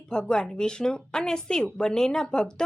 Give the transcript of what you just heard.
ભગવાન વિષ્ણુ અને શિવ બંનેના ભક્તો.